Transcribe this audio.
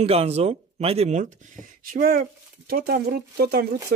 Ganzo, mai de mult, și bă, tot am vrut să